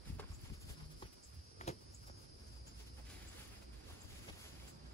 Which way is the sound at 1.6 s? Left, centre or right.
Left.